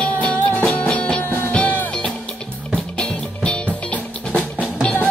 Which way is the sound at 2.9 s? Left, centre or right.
Centre.